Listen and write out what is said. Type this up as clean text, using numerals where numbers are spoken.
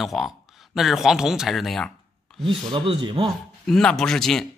黄，那是黄铜才是那样。你说的不是金吗？那不是金。